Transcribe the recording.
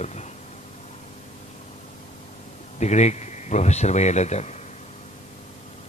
होतो. तिकडे एक प्रोफेसर बाई आल्या त्या.